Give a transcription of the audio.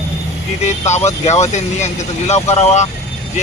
की ते ताब्यात घ्यावा त्यांनी आणि त्याचा लिलाव करावा. जे.